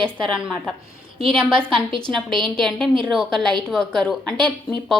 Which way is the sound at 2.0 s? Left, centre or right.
Centre.